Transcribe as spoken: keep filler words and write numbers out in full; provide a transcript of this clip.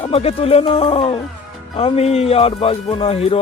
আমাকে তুলে নাও, আমি আর বাঁচবো না হিরো।